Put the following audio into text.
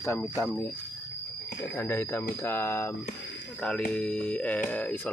Hitam-hitam nih, tanda hitam-hitam tali.